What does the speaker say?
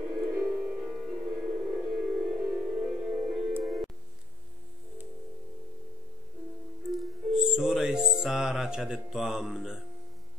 Sură-i sara cea de toamnă.